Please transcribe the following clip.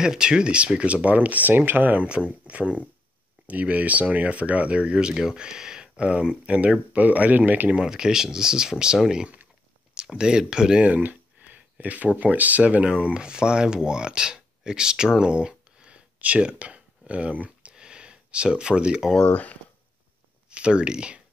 I have two of these speakers. I bought them at the same time from eBay, Sony. I forgot, they were years ago. And they're both, I didn't make any modifications. This is from Sony. They had put in a 4.7 ohm 5 watt external chip. So for the R30.